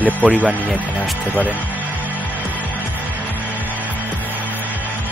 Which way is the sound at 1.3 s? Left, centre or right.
Right.